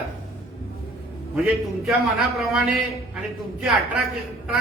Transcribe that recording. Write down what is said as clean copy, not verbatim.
म्हणजे तुमच्या मनाप्रमाणे आणि तुमचे 18.